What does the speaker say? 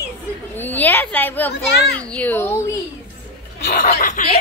Yes, I will bully you. Bullies.